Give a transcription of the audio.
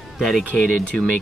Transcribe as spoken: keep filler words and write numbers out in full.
Dedicated to making.